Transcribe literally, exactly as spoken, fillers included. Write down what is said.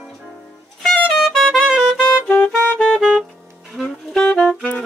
(no speech)